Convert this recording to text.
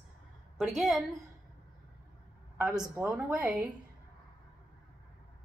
But again, I was blown away.